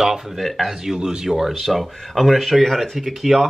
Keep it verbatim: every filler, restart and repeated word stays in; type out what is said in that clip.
Off of it as you lose yours. So I'm gonna show you how to take a key off.